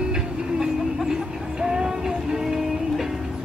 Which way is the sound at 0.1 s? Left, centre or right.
Right.